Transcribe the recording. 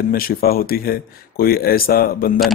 में शिफा होती है। कोई ऐसा बंदा।